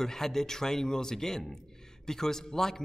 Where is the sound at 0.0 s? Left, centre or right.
Centre.